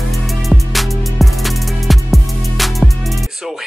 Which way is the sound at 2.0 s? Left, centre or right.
Centre.